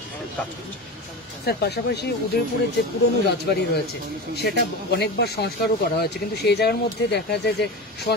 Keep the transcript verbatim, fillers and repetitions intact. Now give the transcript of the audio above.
কাজ করছে। স্যার, পাশাপাশি উদয়পুরের যে পুরনো রাজবাড়ি রয়েছে সেটা অনেকবার সংস্কারও করা হয়েছে, কিন্তু সেই জায়গার মধ্যে দেখা যায় যে।